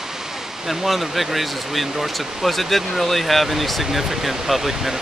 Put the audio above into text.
And one of the big reasons we endorsed it was it didn't really have any significant public benefit.